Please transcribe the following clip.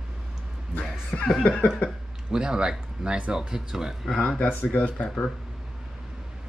Yes. We have like nice little kick to it. Uh-huh. That's the ghost pepper.